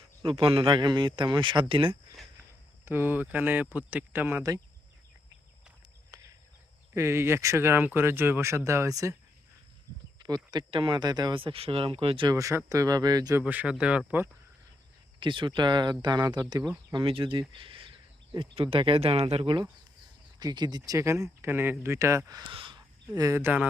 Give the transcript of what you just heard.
রোপণের আগে আমি তেমন সার দিই না। তো এখানে প্রত্যেকটা মাদায় এই 100 গ্রাম করে জৈব সার দেওয়া হয়েছে। প্রত্যেকটা মাথায় দেওয়া হয়েছে 100 গ্রাম করে জৈব সার। তো এভাবে জৈব সার দেওয়ার পর কিছুটা দানাদার দিব। আমি যদি একটু দেখাই দানাদারগুলো কী কী দিচ্ছে এখানে। এখানে দুইটা দানা।